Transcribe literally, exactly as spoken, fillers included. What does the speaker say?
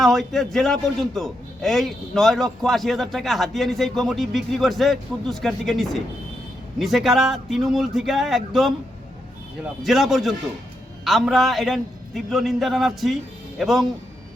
হইতে জেলা পর্যন্ত এই নয় লক্ষ আশি হাজার টাকা হাতিয়ে নিচে এই কমিটি বিক্রি করছে কুদ্দুস খান থেকে নিচে নিচে কারা তৃণমূল থেকে একদম জেলা পর্যন্ত। আমরা এটা তীব্র নিন্দা জানাচ্ছি এবং।